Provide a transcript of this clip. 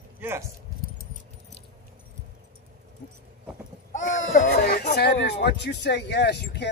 Yes. Sanders, once you say yes, you can't.